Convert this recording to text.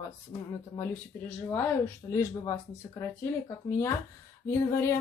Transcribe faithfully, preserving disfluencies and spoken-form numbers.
Вас, это молюсь и переживаю, что лишь бы вас не сократили, как меня в январе.